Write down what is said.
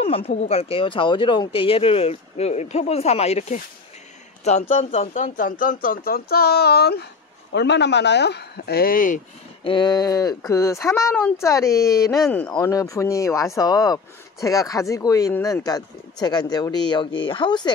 번만 보고 갈게요. 자, 어지러운 게 얘를 표본 삼아 이렇게 짠짠짠짠짠짠짠짠짠. 얼마나 많아요? 에이, 그 4만원짜리는 어느 분이 와서 제가 가지고 있는, 그러니까 제가 이제 우리 여기 하우스에